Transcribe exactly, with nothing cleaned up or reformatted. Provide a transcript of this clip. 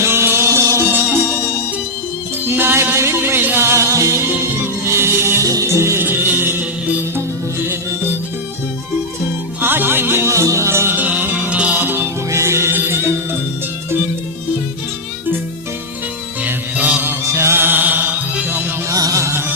นายပွေပွေလာအာရင်မောပွေ ชาจองนา။